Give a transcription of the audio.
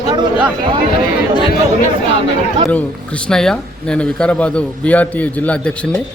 పేరు కృష్ణయ్య, నేను వికారాబాదు బీఆర్టీయూ జిల్లా అధ్యక్షుడిని.